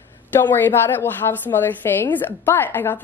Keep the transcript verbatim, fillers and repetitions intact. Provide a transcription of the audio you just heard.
Don't worry about it. We'll have some other things. But I got